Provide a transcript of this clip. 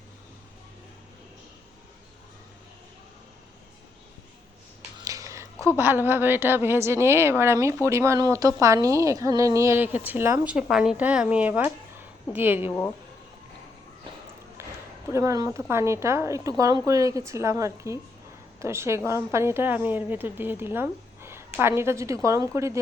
খুব ভালোভাবে এটা ভেজে নিয়ে এবার আমি পরিমাণ মতো পানি এখানে নিয়ে রেখেছিলাম, সে পানিটাই আমি এবার দিয়ে দিব। পরিমাণ মতো পানিটা একটু গরম করে রেখেছিলাম আর কি, তো সেই গরম পানিটা আমি এর ভেতর দিয়ে দিলাম। পানিটা যদি গরম করে